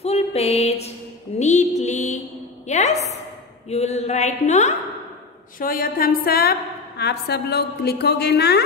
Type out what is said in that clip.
Full page neatly. Yes, you will write no? Show your thumbs up. आप सब लोग लिखोगे ना?